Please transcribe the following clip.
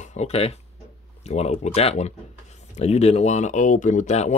Okay. You want to open with that one. Now, you didn't want to open with that one.